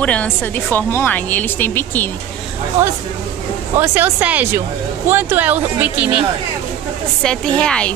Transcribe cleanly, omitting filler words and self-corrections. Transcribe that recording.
Segurança de forma online. Eles têm biquíni. Ô seu Sérgio, quanto é o biquíni? R$ 7.